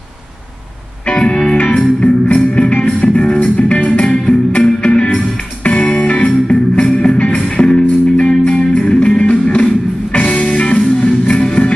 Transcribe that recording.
(no speech)